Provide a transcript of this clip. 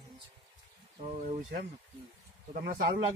તો એવું છે એમ ને? તો તમને સારું લાગ્યું?